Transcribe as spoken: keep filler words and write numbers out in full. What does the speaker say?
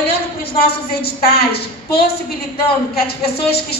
Olhando para os nossos editais, possibilitando que as pessoas que